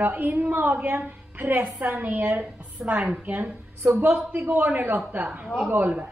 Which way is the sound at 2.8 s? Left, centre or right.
Centre.